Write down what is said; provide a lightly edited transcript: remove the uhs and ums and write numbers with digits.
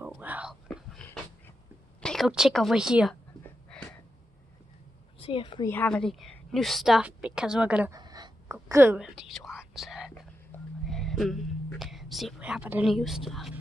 Oh well. I go check over here. See if we have any new stuff because we're gonna go good with these ones. See if we have any new stuff.